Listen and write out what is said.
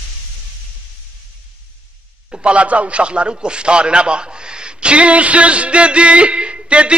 بو بالاجا اوشاقلارین گفتارینا باخ. کیم سؤز دئدی؟ دئدی: